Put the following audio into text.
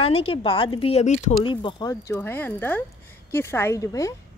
आने के बाद भी अभी थोड़ी बहुत जो है अंदर की साइड में।